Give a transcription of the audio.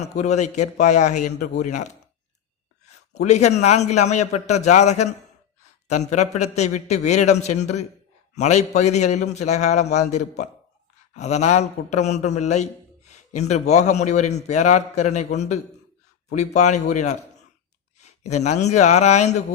கூறுவதை கேட்பாயாக என்று கூறினார். குளிகன் 4 அமையப்பெற்ற ஜாதகன் தன் பிறப்பிடத்தை விட்டு வேறிடம் சென்று மலைப்பகுதிகளிலும் சில காலம் வாழ்ந்திருப்பான். அதனால் குற்றமொன்றுமில்லை என்று போகமுனிவரின் பேராட்கருணை கொண்டு புலிப்பாணி கூறினார். இதை நன்கு ஆராய்ந்து.